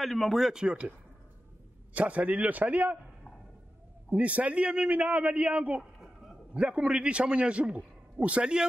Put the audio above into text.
Mambo yetu yote. Sasa lililosalia nisalie mimi na amali yangu za kumridhisha Mwenyezi Mungu, usalie.